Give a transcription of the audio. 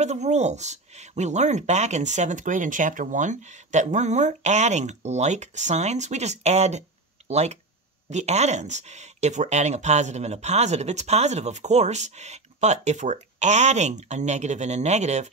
The rules. We learned back in 7th grade in chapter 1 that when we're adding like signs, we just add like the addends. If we're adding a positive and a positive, it's positive, of course. But if we're adding a negative and a negative,